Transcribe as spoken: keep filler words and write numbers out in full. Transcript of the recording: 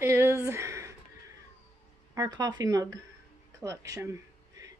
Is our coffee mug collection.